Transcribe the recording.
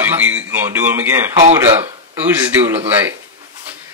You gonna do him again? Hold up. Who does this dude look like?